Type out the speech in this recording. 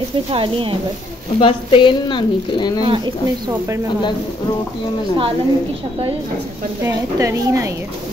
इसमें थाली है बस। बस तेल ना निकले ना। हाँ, इसमें शॉपर में मतलब रोटियों में। सालन की शक्ल बेहतरीन आई है।